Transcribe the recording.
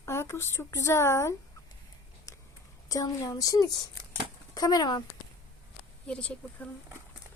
Ayakkabısı çok güzel. Canlı canlı. Şimdi kameraman. Yeri çek bakalım.